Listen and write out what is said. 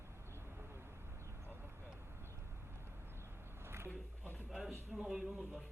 Atık ayrıştırma oyunumuz var.